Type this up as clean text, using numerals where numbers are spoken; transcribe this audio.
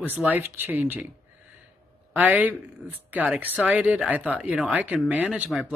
Was life-changing. I got excited. I thought, I can manage my blood.